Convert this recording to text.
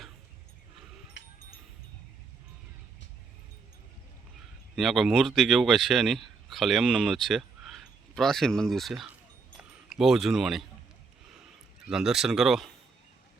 ત્યાં કોઈ મૂર્તિ કે એવું કંઈ છે નહીં, ખાલી એમનેમ જ છે. પ્રાચીન મંદિર છે, બહુ જૂનવાણી. તમે દર્શન કરો.